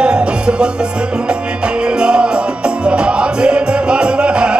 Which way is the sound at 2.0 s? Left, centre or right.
Centre.